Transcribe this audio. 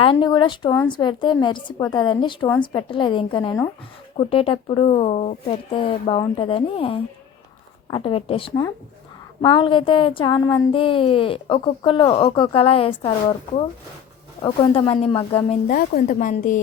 Hand కూడా stones పెడితే మెరిసిపోతుందండి. Stones పెట్టలేదు ఇంకా నేను, కుట్టేటప్పుడు పెడితే బాగుంటుందని అటు పెట్టేసిన. మామూలుగా అయితే చాలా మంది ఒక్కొక్కరు ఒక్కొక్కలా వేస్తారు వర్క్. కొంతమంది మగ్గం మీద, కొంతమంది.